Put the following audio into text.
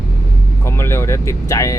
Common Rail เดี๋ยวติดใจ